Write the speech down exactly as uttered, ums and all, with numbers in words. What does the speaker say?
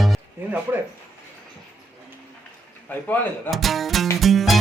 ఏంది అప్పుడే అయిపోవాలి కదా.